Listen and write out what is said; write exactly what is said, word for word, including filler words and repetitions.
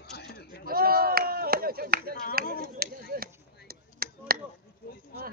好球！